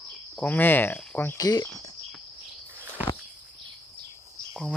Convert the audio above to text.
กวางแม่กวางกิ กวาง